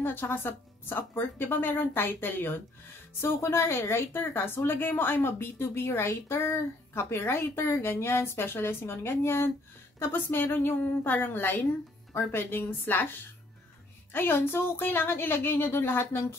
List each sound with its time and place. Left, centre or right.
0.0 s a woman's voice: left
14.1 s a woman's voice: left